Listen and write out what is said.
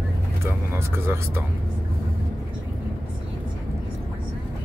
Там у нас Казахстан.